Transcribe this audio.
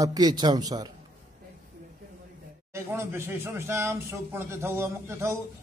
आपकी इच्छा अनुसार। गुण विशेषम सुपूर्णतिथौ अमुक्तिथौ।